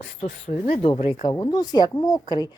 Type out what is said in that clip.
Стосую. Недобрий кавун. Ну, як мокрий.